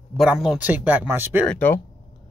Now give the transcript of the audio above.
But I'm going to take back my spirit, though.